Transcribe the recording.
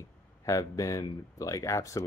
have been like absolute.